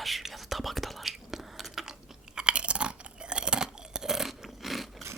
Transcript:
Ya da tabaktalar.